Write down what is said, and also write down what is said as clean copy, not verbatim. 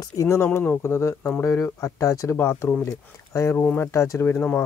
ഇന്ന് നമ്മൾ നോക്കുന്നത് നമ്മുടെ ഒരു അറ്റാച്ച്ഡ് ബാത്റൂമിൽ, അതായത് റൂം അറ്റാച്ച്ഡ് വരുന്ന.